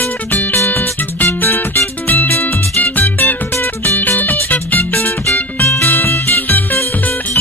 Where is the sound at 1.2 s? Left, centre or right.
Left.